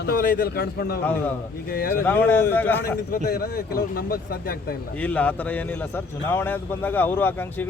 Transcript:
ವಲಯದಲ್ಲಿ ಕಾಣಿಸ್ಕೊಂಡು ಈಗ ಯಾರು ಚುನಾವಣೆ ಅಂದಾಗ- ಚುನಾವಣೆಗೆ ನಿಂತ್ಕೋತಾ ಇದ್ರೆ ಕೆಲವ್ರು ನಂಬಕ್ ಸಾಧ್ಯ ಆಗ್ತಾ ಇಲ್ಲ. ಇಲ್ಲ, ಆ ಥರ ಏನಿಲ್ಲ ಸರ್. ಚುನಾವಣೆ ಅಂತ ಬಂದಾಗ ಅವರು ಆಕಾಂಕ್ಷಿಗಳು.